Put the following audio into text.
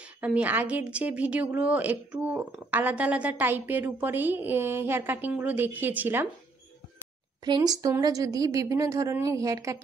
আমি আগের যে ভিডিওগুলো একটু আলাদা আলাদা টাইপের উপরেই হেয়ার কাটিংগুলো দেখিয়েছিলাম। ফ্রেন্ডস, তোমরা যদি বিভিন্ন ধরনের হেয়ার কাটিং